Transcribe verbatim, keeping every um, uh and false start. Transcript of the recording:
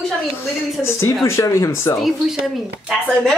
Buscemi literally said this. Steve Buscemi himself. Steve Buscemi. That's a